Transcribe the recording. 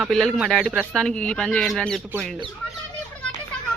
మా పిల్లలకి మా డాడీ ప్రస్తుతానికి ఈ పని చేయండి అని చెప్పి పోయిండు.